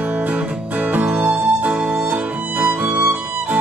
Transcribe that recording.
(no speech)